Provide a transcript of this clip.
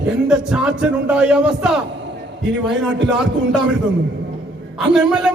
എന്റെ ചാച്ചനുണ്ടായ അവസ്ഥ ഇനി വയനാട്ടിൽ ആർക്കും ഉണ്ടാവരുതെന്ന്. അന്ന് MLA.